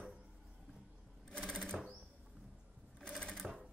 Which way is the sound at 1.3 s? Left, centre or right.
Centre.